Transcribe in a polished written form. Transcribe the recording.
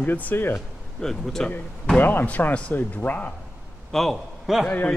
Good to see you. Good. What's up? Well, I'm trying to stay dry. Oh. Yeah.